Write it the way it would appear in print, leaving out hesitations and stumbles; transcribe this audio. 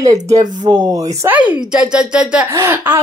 Get voice. Ay, ja, ja, ja, ja.